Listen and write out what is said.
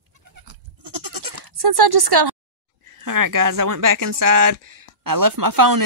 Since I just got... Alright guys, I went back inside. I left my phone